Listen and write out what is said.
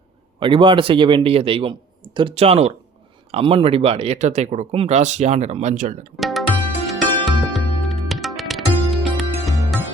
வழிபாடு செய்ய வேண்டிய தெய்வம் திருச்சானூர் அம்மன் வழிபாடு ஏற்றத்தை கொடுக்கும். ராசியா நிறம் மஞ்சள் நிறம்.